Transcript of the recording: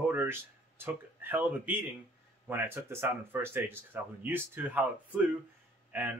Motors took a hell of a beating when I took this out on first day, just because I wasn't used to how it flew, and